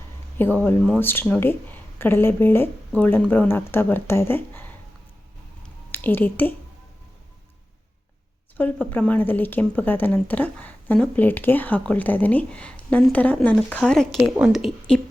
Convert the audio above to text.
ಈಗ ಆಲ್ಮೋಸ್ಟ್ ನೋಡಿ, ಕಡಲೆಬೇಳೆ ಗೋಲ್ಡನ್ ಬ್ರೌನ್ ಆಗ್ತಾ ಬರ್ತಾ ಇದೆ. ಈ ರೀತಿ ಸ್ವಲ್ಪ ಪ್ರಮಾಣದಲ್ಲಿ ಕೆಂಪಗಾದ ನಂತರ ನಾನು ಪ್ಲೇಟ್ಗೆ ಹಾಕ್ಕೊಳ್ತಾ ಇದ್ದೀನಿ. ನಂತರ ನಾನು ಖಾರಕ್ಕೆ ಒಂದು